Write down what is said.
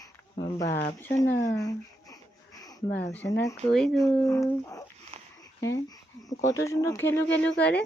বাপ সোনা, বাপ সোনা কই গো? হ্যাঁ, কত সুন্দর খেলু খেলু করে।